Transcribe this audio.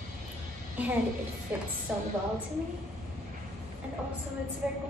And it fits so well to me. And also it's very